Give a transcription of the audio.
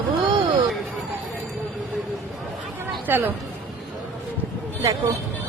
চলো দেখো।